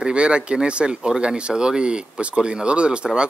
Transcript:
Rivera, quien es el organizador y pues coordinador de los trabajos.